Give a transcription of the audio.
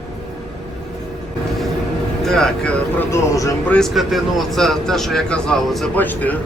Так, продовжуємо бризкати. Ну, це те, що я казав. Оце бачите,